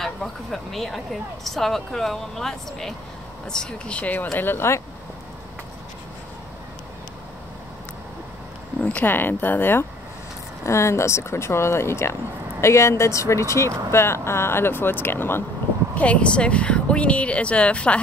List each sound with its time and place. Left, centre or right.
0.0 s speech: centre; by 4.3 s left
4.4 s speech: left
8.8 s speech: left
10.6 s speech: left
15.9 s speech: centre